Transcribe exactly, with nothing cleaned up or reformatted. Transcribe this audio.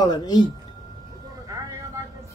And eat.